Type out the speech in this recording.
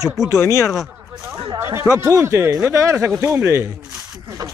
Puto de mierda. No apunte, no te agarres esa costumbre.